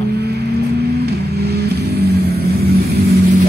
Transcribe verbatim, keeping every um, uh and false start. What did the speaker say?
(no speech)